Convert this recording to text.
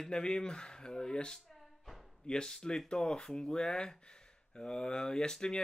Nevím, jestli to funguje, jestli mě